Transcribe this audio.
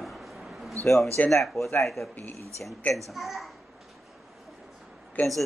所以我们现在活在一个比以前更什么？更是。